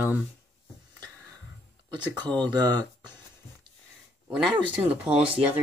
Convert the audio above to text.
What's it called? When I was doing the polls the other